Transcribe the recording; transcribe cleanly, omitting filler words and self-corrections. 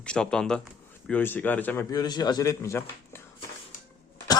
Kitaptan da biyoloji tekrar edeceğim. Ve biyolojiyi acele etmeyeceğim.